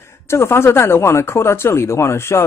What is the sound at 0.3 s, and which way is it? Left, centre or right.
Speech, left.